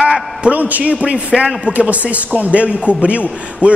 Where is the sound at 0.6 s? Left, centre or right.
Right.